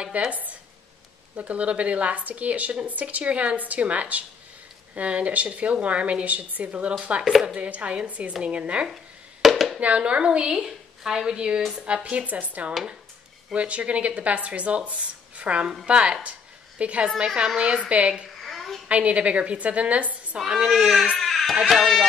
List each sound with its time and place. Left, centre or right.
0.1 s speech: right
1.3 s a woman's voice: right
8.8 s a sound: centre
9.8 s a woman's voice: right
18.4 s a sound: centre
18.9 s a woman's voice: right
20.5 s a child's voice: centre
21.2 s baby cry: centre
21.5 s speech: centre